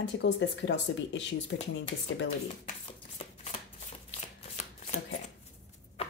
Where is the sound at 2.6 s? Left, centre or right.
Left.